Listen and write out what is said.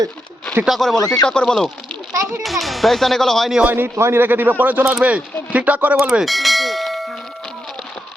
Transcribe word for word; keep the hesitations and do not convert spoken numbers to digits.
ঠিকঠাক করে বলো, ঠিকঠাক করে বলো। পয়সা গেল, হয়নি, হয়নি, হয়নি, রেখে দিবে। পরের জন আসবে, ঠিকঠাক করে বলবে।